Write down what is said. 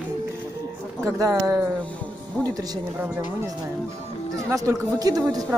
Когда будет решение проблем, мы не знаем. То есть нас только выкидывают из